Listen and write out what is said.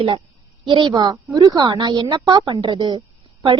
இறைவா முருகா, நான் என்னப்பா பண்றது?